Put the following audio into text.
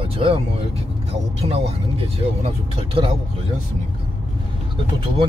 저야 뭐 이렇게 다 오픈하고 하는 게 제가 워낙 좀 털털하고 그러지 않습니까? 또 두 번.